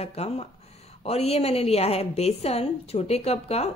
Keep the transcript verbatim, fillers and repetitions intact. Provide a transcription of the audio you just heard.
कम। और ये मैंने लिया है बेसन छोटे कप का।